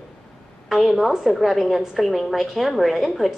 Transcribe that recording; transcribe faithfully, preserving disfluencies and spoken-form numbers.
I am also grabbing and streaming my camera input.